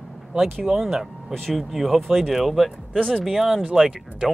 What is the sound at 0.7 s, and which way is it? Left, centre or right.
Speech, centre.